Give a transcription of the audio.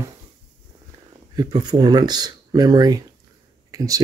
The performance memory, you can see.